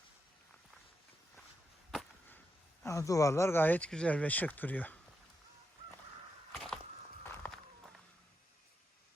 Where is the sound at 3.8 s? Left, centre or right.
Centre.